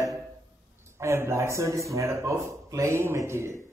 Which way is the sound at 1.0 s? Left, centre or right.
Right.